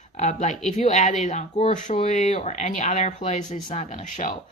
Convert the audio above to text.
Like if you add it on Guershui or any other place, it's not gonna show.